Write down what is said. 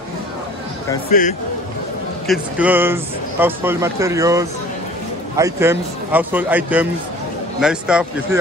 You can see kids' clothes, household materials, items, household items, nice stuff is here.